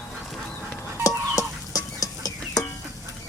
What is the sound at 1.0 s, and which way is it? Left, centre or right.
Chicken, left.